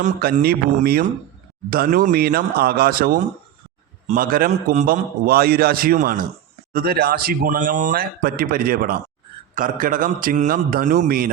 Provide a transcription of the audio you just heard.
കന്നി ഭൂമിയും ധനു മീനം ആകാശവും മകരം കുംഭം വായുരാശിയുമാണ്. ഇത് രാശി ഗുണങ്ങളെ പറ്റി പരിചയപ്പെടാം. കർക്കിടകം, ചിങ്ങം, ധനു, മീനം.